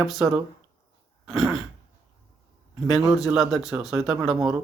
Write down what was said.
ಸರು, ಬೆಂಗಳೂರು ಜಿಲ್ಲಾಧ್ಯಕ್ಷ ಸವಿತಾ ಮೇಡಮ್ ಅವರು.